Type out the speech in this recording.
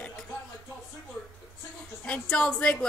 And Dolph Ziggler.